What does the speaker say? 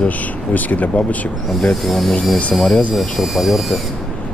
Усики для бабочек. Для этого нужны саморезы, шуруповерты.